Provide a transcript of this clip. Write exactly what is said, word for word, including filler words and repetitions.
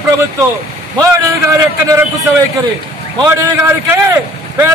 ప్రభుత్వం మోడీ గారి యొక్క నిరంకుశ వైఖరి, మోడీ గారికి.